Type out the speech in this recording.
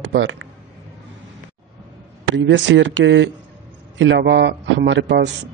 पर। Previous year के अलावा हमारे पास।